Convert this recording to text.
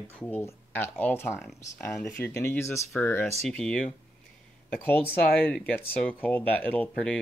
Cooled at all times. And if you're going to use this for a CPU, the cold side gets so cold that it'll